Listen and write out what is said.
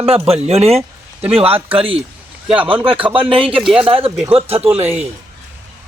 ભલ્યો ને તમે વાત કરી કે અમને કોઈ ખબર નહીં કે બે દાડે તો ભેગો જ થતો નહીં.